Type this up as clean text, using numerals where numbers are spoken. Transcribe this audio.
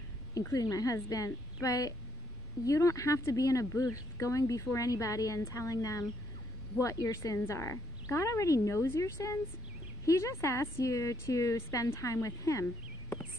including my husband. But you don't have to be in a booth going before anybody and telling them what your sins are. God already knows your sins. He just asks you to spend time with him.